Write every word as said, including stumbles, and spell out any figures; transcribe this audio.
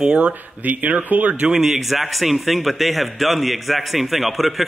For the intercooler, doing the exact same thing, but they have done the exact same thing. I'll put a picture.